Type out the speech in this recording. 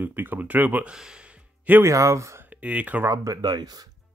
be coming through. But here we have a Karambit knife.